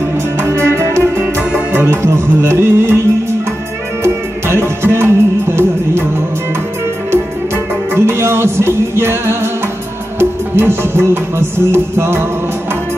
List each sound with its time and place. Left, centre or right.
0.4 s music: right
4.0 s music: right
7.9 s music: right